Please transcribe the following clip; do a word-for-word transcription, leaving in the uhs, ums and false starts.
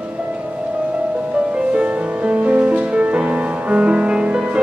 (no speech)